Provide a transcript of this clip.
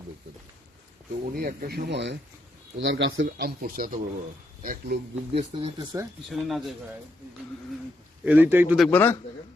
বলতেন। তো উনি একটা সময় ওনার গাছের আম পড়ছে এত বড় বড়, এক লোক দুধ বেচতে যেতেছে। পিছনে না যায় ভাই। এদিকটা একটু দেখবে না? দেখেন।